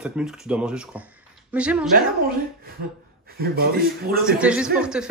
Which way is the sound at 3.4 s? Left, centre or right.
Right.